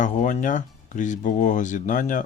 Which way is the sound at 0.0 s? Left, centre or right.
Left.